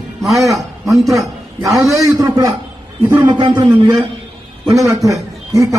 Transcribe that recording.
ಮಾಯ ಮಂತ್ರ ಯಾವುದೇ ಇದ್ರೂ ಕೂಡ ಇದ್ರ ಮುಖಾಂತರ ನಿಮಗೆ ಒಳ್ಳೇದಾಗ್ತದೆ. ಈ.